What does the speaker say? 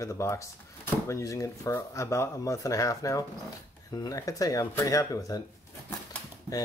The box. I've been using it for about a month and a half now, and I can tell you I'm pretty happy with it.